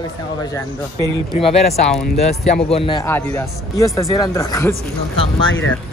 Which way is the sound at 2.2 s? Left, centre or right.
Left.